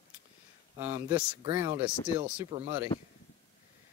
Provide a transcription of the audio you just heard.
This ground is still super muddy.